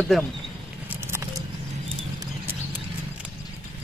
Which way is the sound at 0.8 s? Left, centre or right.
Centre.